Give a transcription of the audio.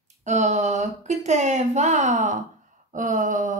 Câteva